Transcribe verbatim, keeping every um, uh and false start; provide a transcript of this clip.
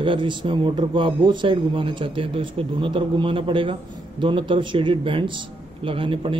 अगर इसमें मोटर को आप बोथ साइड घुमाना चाहते हैं तो इसको दोनों तरफ घुमाना पड़ेगा, दोनों तरफ शेडेड बैंड्स लगाने पड़ेंगे।